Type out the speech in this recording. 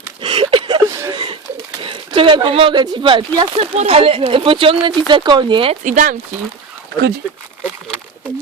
Czekaj, pomogę ci, patrz. Ja se poradzę. Ale pociągnę ci za koniec i dam ci. Tylko.